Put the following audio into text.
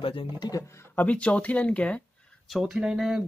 बजेंगी, ठीक है। अभी चौथी लाइन क्या है, चौथी लाइन है।